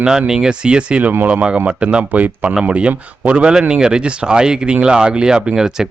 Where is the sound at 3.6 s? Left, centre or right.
Right.